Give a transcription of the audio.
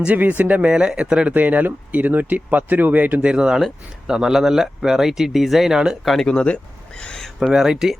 5 പീസിന്റെ മേലെ എത്ര എടുത്തു കഴിഞ്ഞാലും 210 രൂപയായിട്ടും തരുന്നതാണ്. നല്ല നല്ല വെറൈറ്റി ഡിസൈനാണ് കാണിക്കുന്നത്. അപ്പം വെറൈറ്റി.